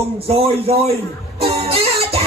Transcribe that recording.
Rồi rồi.